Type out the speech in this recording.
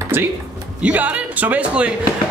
See? You got it. So basically,